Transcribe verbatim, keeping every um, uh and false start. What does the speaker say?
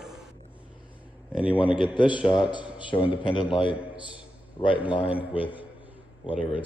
And you wanna get this shot showing the pendant lights right in line with whatever it's.